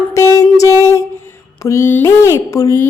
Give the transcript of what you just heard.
பேஞ்சே புல்லே.